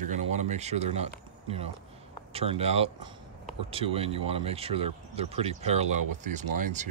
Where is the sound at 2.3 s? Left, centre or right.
Centre.